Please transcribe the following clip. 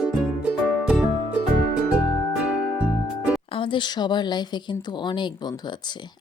আমাদের সবার লাইফে কিন্তু অনেক বন্ধু আছে।